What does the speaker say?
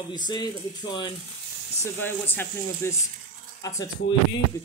Obviously, let me try and survey what's happening with this Atatuivi.